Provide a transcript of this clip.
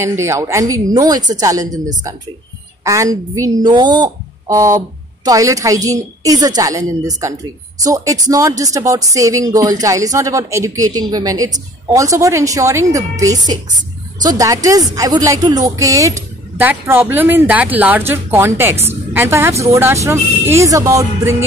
In, day out. And we know it's a challenge in this country. And we know toilet hygiene is a challenge in this country. So it's not just about saving girl child. It's not about educating women. It's also about ensuring the basics. So that is, I would like to locate that problem in that larger context. And perhaps Road Ashram is about bringing